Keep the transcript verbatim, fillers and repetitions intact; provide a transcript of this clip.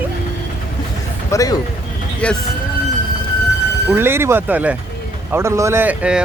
പറയൂ. യെസ്, ഉള്ളേരി ഭാഗത്തല്ലേ അവിടെ ഉള്ള പോലെ.